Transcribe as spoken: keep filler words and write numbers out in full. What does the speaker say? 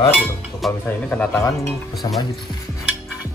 Gitu. Tuh, kalau misalnya ini kena tangan, ini kusam lagi tuh.